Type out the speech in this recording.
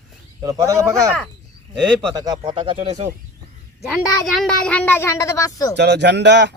চলো পতাকা ফাঁকা, এই পতাকা পতাকা চলে এসো। ঝান্ডা ঝান্ডা ঝান্ডা, ঝান্ডাতে 500। চলো ঝান্ডা।